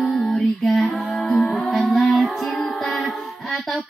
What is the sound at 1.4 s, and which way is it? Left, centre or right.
Music, centre.